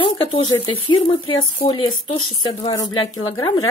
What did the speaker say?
Пленка тоже этой фирмы Приосколье, 162 рубля килограмм.